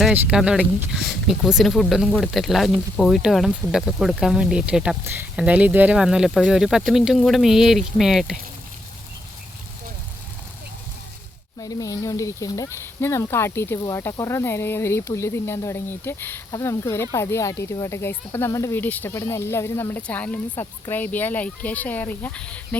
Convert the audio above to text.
വിശക്കാൻ തുടങ്ങി. മിക്കൂസിന് ഫുഡൊന്നും കൊടുത്തിട്ടില്ല. ഇനിയിപ്പോൾ പോയിട്ട് വേണം ഫുഡൊക്കെ കൊടുക്കാൻ വേണ്ടിയിട്ട് കേട്ടോ. എന്തായാലും ഇതുവരെ വന്നല്ലോ. ഇപ്പോൾ ഒരു 10 മിനിറ്റും കൂടെ മേയായിരിക്കും, മേയട്ടെ. അവർ മേഞ്ഞുകൊണ്ടിരിക്കുന്നുണ്ട്. ഇനി നമുക്ക് ആട്ടിയിട്ട് പോകാം കേട്ടോ. കുറേ നേരമായി അവർ ഈ പുല്ല് തിന്നാൻ തുടങ്ങിയിട്ട്. അപ്പോൾ നമുക്ക് ഇവരെ പതിയെ ആട്ടിയിട്ട് പോകട്ടെ ഗൈസ്. അപ്പോൾ നമ്മുടെ വീഡിയോ ഇഷ്ടപ്പെടുന്ന എല്ലാവരും നമ്മുടെ ചാനലൊന്ന് സബ്സ്ക്രൈബ് ചെയ്യുക, ലൈക്ക് ചെയ്യുക, ഷെയർ ചെയ്യുക.